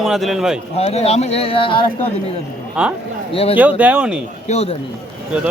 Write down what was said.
নমুনা দিলেন ভাই। ভাই রে, আমি আর একটা দিনই। হ্যাঁ, কেউ দেয়ও নি। কেউ দেয়নি। প্রিয়।